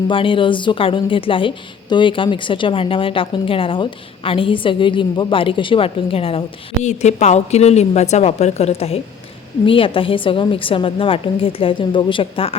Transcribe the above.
आणि रस जो काढून घेतला आहे तो एका मिक्सरच्या भांड्यामध्ये टाकून घेणार आहोत आणि ही सगळी लिंब बारीक अशी वाटून घेणार आहोत. मी इथे पाव किलो लिंबाचा वापर करत आहे. मी आता हे सगळं मिक्सरमधनं वाटून घेतलं आहे, तुम्ही बघू शकता.